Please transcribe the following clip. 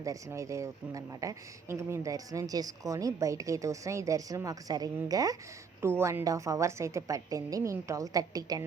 దర్శనం అయితే అవుతుందన్నమాట. ఇంకా మేము దర్శనం చేసుకొని బయటకు అయితే వస్తాం. ఈ దర్శనం మాకు సరిగ్గా 2.5 అవర్స్ అయితే పట్టింది. మేము 12:30 10.